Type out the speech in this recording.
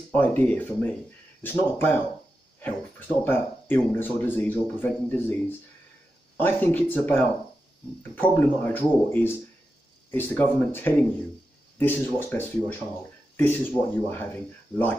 Idea for me, it's not about health, it's not about illness or disease or preventing disease. I think it's about, the problem that I draw is, it's the government telling you this is what's best for your child, this is what you are having, like.